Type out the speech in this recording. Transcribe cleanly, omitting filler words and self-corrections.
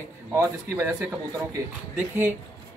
और जिसकी वजह से कबूतरों के देखें।